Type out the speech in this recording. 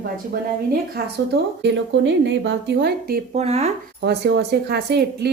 ભાજી બનાવીને ખાશો તો જે લોકોને નહીં ભાવતી હોય તે પણ આ હોશે હોશે ખાશે એટલી.